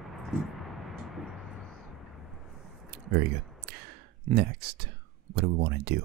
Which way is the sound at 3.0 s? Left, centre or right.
Right.